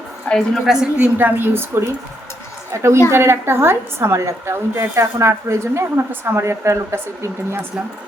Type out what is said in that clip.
আর এই যে লোটাসের ক্রিমটা আমি ইউজ করি, একটা উইন্টারের একটা হয়, সামারের একটা। উইন্টারেরটা এখন আর প্রয়োজন নেই, এখন একটা সামারের একটা লোটাসের ক্রিমটা নিয়ে আসলাম।